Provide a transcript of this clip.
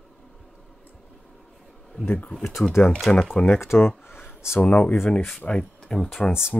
the antenna connector. So now even if I am transmitting